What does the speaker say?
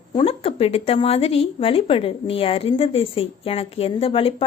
உனக்கு பிடித்த மாதிரி வழிபடு. நீ அறிந்ததை செய். எனக்கு எந்த வழிபாடு.